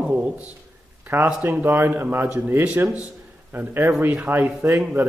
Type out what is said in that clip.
Casting down imaginations and every high thing that